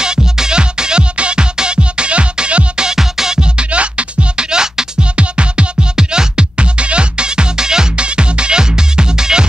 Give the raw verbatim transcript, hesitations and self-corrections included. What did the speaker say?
(no speech)